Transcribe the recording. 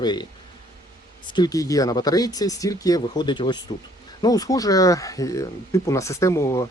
Скільки є на батарейці, стільки виходить ось тут. Ну, схоже, типу на систему.